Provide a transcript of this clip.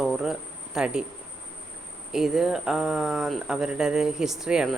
Door തടി. ഇത് അവരുടെ ഒരു ഹിസ്റ്ററിയാണ്.